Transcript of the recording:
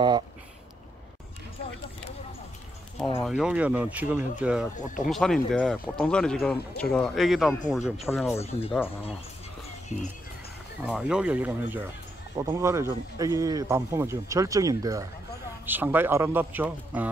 여기는 지금 현재 꽃동산인데, 꽃동산에 지금 제가 애기 단풍을 지금 촬영하고 있습니다. 여기에 지금 현재 꽃동산에 지금 애기 단풍은 지금 절정인데 상당히 아름답죠.